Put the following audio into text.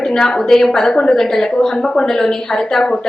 ఉదయం 11 గంటలకు హన్మకొండలోని హరిత హోటల్.